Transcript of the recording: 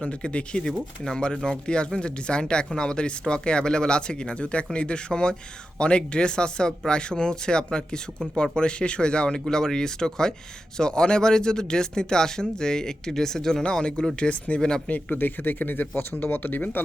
আপনাদেরকে দেখিয়ে দিব। এই নাম্বারে নক দিয়ে আসবেন যে ডিজাইনটা এখন আমাদের স্টকে অ্যাভেলেবেল আছে কিনা। যেহেতু এখন ঈদের সময় অনেক ড্রেস আছে, প্রায় সময় হচ্ছে আপনার কিছুক্ষণ পর পরে শেষ হয়ে যায়, অনেকগুলো আবার রিস্টক হয়। So on average যদি ড্রেস নিতে আসেন, যে একটি ড্রেসের জন্য না, অনেকগুলো ড্রেস নেবেন আপনি, একটু দেখে দেখে নিজের পছন্দ মতো নেবেন, তাহলে।